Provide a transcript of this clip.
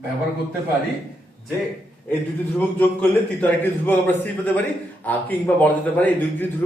ব্যবহার করতে পারি যে এই দুটি ধ্রুবক যোগ করলে তৃতীয় আরেকটি ধ্রুবক আমরা সি পেতে পারি, আর কিংবা বলা যেতে পারে এই দুটি ধ্রুবক।